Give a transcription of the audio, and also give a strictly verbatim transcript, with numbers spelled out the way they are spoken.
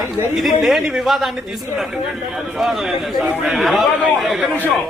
ఇది లేని వివాదాన్ని తీసుకున్నట్టు. వివాదం, ఒక్క నిమిషం.